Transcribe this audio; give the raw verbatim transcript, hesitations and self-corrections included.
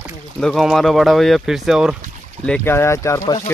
देखो हमारा बड़ा भैया फिर से और लेके आया है चार पाँच।